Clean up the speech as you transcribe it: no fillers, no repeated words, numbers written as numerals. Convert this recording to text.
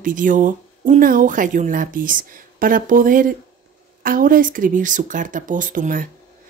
Pidió una hoja y un lápiz para poder ahora escribir su carta póstuma.